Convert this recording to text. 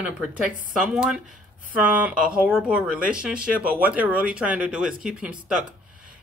To protect someone from a horrible relationship, but what they're really trying to do is keep him stuck.